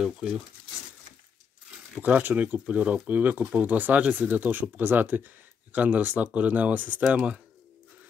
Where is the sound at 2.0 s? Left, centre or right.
Centre.